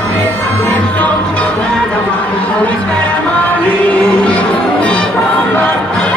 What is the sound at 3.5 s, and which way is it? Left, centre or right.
Music, centre.